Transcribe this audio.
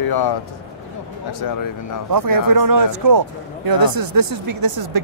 Actually, I don't even know. Well, okay, if we don't know, that's cool. You know, this is.